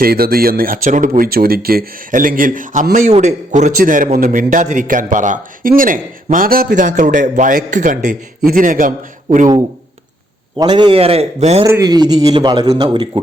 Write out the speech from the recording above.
ചെയ്തത് എന്ന് അച്ഛനോട് പോയി ചോദിക്ക്, അല്ലെങ്കിൽ അമ്മയോട് കുറച്ചു നേരം ഒന്ന് മിണ്ടാതിരിക്കാൻ പറ. ഇങ്ങനെ മാതാപിതാക്കളുടെ വഴക്ക് കണ്ട് ഇതിനകം ഒരു വളരെയേറെ വേറൊരു രീതിയിൽ വളരുന്ന ഒരു കുട്ടി.